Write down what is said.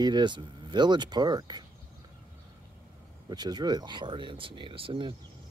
Encinitas Village Park, which is really the heart of Encinitas, isn't it?